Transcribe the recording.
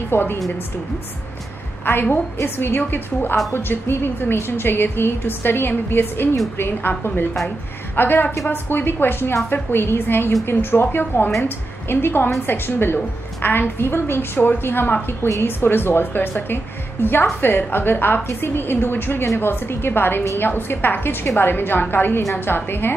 For the Indian students. I hope इस video के through आपको जितनी भी इंफॉर्मेशन चाहिए थी to study MBBS in Ukraine आपको मिल पाई। अगर आपके पास कोई भी क्वेश्चन या फिर क्वेरीज हैं, you can drop your comment in the comment section below and we will make sure कि हम आपकी क्वेरीज को रिजॉल्व कर सकें। या फिर अगर आप किसी भी इंडिविजुअल यूनिवर्सिटी के बारे में या उसके पैकेज के बारे में जानकारी लेना चाहते हैं।